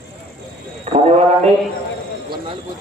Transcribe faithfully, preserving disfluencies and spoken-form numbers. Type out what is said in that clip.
కానివ్వాలండి.